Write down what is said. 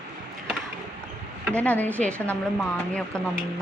Then അതിന് ശേഷം നമ്മൾ മാങ്ങയൊക്കെ.